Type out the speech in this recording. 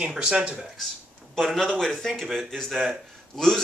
of X. But another way to think of it is that losing